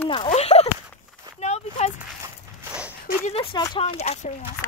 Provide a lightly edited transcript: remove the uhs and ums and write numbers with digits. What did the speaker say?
No. No, because we did the snow challenge after we went outside.